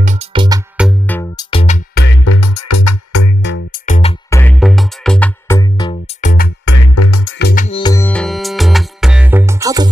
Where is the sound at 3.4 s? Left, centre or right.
Left.